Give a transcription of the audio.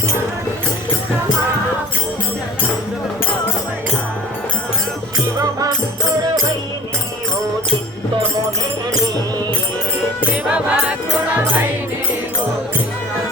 శివభక్తుడవై నీవు చిత్తము నేడి. శివభక్తుడవై నీవు.